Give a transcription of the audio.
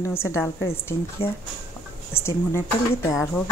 मैंने उसे डालकर स्टीम किया। स्टीम होने पर ये तैयार हो गया।